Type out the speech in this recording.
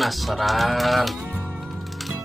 Penasaran.